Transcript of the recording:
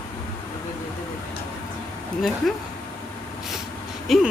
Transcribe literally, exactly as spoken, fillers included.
যেতে দেবে না। দেখো।